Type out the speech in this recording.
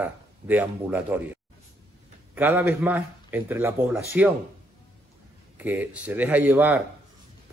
De ambulatoria. Cada vez más entre la población que se deja llevar.